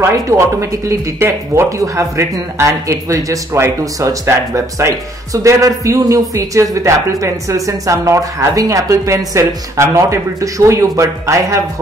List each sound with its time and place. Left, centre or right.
0.0 s speech: right